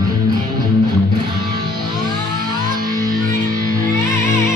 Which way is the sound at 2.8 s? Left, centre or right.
Right.